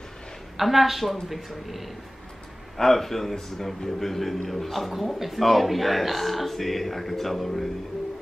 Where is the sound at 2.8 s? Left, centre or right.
Centre.